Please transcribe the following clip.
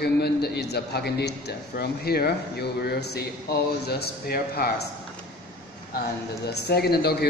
Document is the packing list. From here, you will see all the spare parts. And the second document.